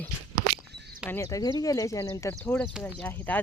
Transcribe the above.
आणि आता घरी गेल्याच्या नंतर थोडंसं जे आहे.